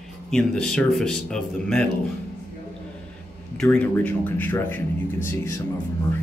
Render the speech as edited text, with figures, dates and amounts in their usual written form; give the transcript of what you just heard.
in the surface of the metal during original construction. And you can see some of them are